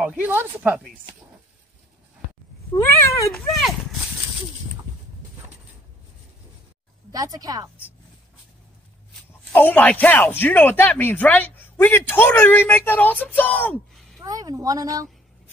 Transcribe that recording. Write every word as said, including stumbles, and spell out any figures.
He loves the puppies. That's a cow. Oh my cows, you know what that means, right? We can totally remake that awesome song! Do I even want to know?